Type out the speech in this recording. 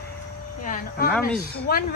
Yeah, Anami's. One.